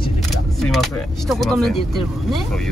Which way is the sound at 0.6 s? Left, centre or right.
Centre.